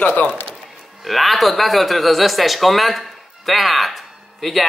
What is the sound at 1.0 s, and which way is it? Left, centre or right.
Speech, centre.